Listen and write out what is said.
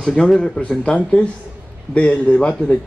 Señores representantes del debate.